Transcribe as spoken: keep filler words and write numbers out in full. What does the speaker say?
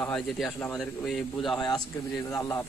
হয়, যেটি আসলে আমাদের বোঝা হয়। আজকের ভিডিও আল্লাহ হাফেজ।